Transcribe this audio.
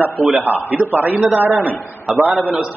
നഖൂലഹ. ഇത് പറയുന്നത് ആരാണ്? അബാൻ ഇബ്നു.